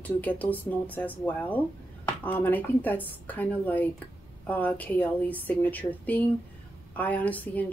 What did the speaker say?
Do get those notes as well. And I think that's kind of like Kayali's signature thing. I honestly